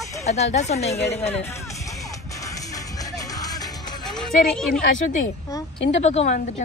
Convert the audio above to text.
அதனால தான் சொன்னேன் இங்க எடுங்கன்னு. சரி அஸ்வதி, இந்த பக்கம் வந்துட்டு.